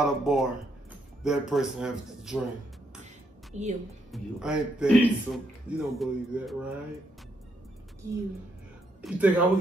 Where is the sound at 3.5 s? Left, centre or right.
Right.